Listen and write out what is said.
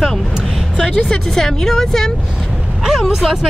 Phone. So I just said to Sam, you know what, Sam? I almost lost my